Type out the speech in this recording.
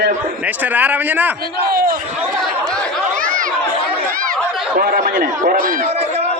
Next రా రమంజన. పోరామంజనే, పోరామంజనే.